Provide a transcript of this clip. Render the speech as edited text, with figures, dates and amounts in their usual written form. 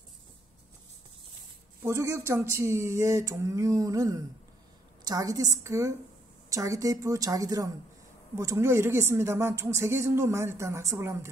보조기억 장치의 종류는 자기 디스크, 자기 테이프, 자기 드럼, 뭐 종류가 여러 개 있습니다만 총 3개 정도만 일단 학습을 하면.